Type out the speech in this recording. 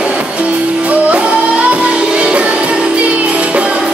Oh, terima kasih.